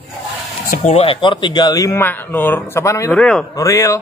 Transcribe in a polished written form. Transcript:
10 ekor 35 Nur, siapa namanya? Nuril. Nuril.